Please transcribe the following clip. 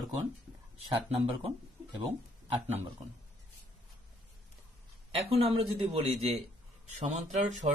কোণ, 7 নম্বর কোণ এবং 8 নম্বর কোণ। এখন আমরা যদি বলি যে সমান্তরাল।